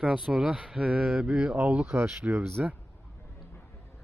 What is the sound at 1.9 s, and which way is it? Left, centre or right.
Speech, right.